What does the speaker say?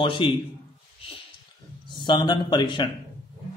Cauchy संघनन परीक्षण।